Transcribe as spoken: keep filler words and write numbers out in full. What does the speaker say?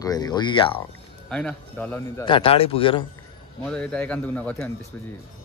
हो कि क्या हो? होइन, ढलाउने त। कहाँ टाढै पुगेर? म त यता एकान्तुक गएको थिएँ, अनि त्यसपछि।